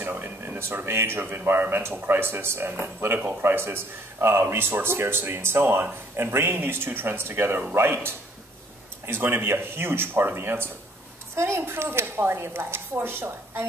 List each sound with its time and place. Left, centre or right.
0.0 s speech: right